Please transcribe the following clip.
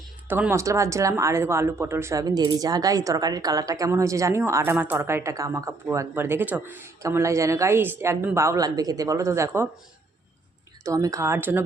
তখন মশলা ভাজছিলাম, আর এদিকে আলু পটল সয়াবিন দিয়ে দিয়েছি। আর গাই তরকারির কালারটা কেমন হয়েছে জানিও। আর আমার তরকারিটা গামাখা পুরো একবার দেখেছো কেমন লাগে জানো গাইস, একদম বাউ লাগবে খেতে, বলো তো। দেখো তো আমি খাওয়ার জন্য।